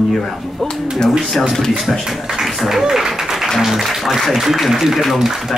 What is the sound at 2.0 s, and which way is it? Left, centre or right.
Speech, centre.